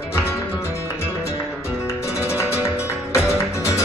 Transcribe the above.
(no speech)